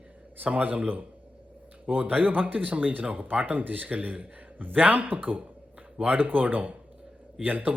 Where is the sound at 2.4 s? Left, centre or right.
Right.